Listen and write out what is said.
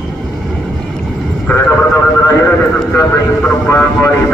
Kereta pertama terakhir dikhususkan bagi penumpang wanita.